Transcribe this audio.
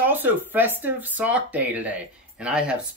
Also, festive sock day today, and I have